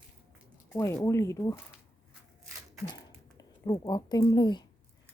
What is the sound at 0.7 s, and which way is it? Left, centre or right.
Speech, centre.